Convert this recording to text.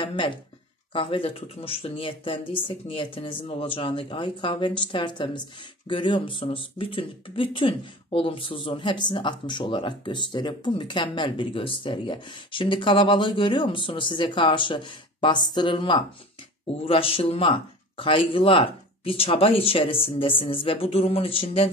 Mükemmel. Kahve de tutmuştu. Niyetlendiysek niyetinizin olacağını. Ay, kahvenin içi tertemiz. Görüyor musunuz? Bütün olumsuzluğun hepsini atmış olarak gösteriyor. Bu mükemmel bir gösterge. Şimdi kalabalığı görüyor musunuz? Size karşı bastırılma, uğraşılma, kaygılar, bir çaba içerisindesiniz ve bu durumun içinden